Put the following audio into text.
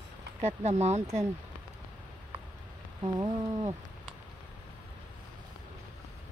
Got the mountain. Oh.